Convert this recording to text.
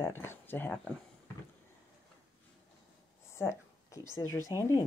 That to happen. So keep scissors handy.